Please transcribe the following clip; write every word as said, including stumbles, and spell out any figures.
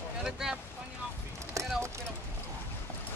Gotta grab one, y'all. I gotta open them.